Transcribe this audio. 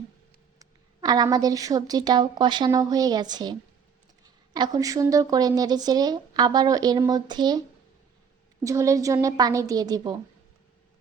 আর আমাদের সবজিটাও কষানো হয়ে গেছে। এখন সুন্দর করে নেড়েচেড়ে আবারও এর মধ্যে ঝোলের জন্য পানি দিয়ে দিব।